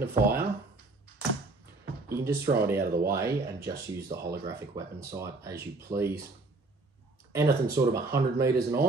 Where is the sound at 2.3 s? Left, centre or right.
Right.